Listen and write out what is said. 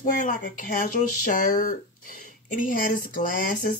Wearing like a casual shirt, and he had his glasses.